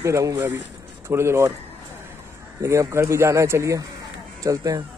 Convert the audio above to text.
पे रहूँ मैं अभी थोड़ी देर और, लेकिन अब घर भी जाना है। चलिए चलते हैं।